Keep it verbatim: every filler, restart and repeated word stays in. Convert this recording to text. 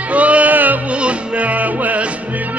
وأقول عوازل.